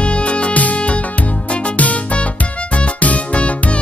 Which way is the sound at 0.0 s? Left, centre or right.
Left.